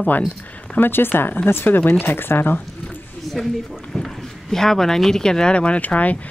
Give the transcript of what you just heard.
One. How much is that? That's for the Wintec saddle. 74. You have one. I need to get it out. I want to try.